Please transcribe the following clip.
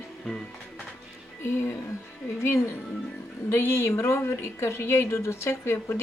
І він дає їм ровер і каже, я йду до церкви, я подивлюся.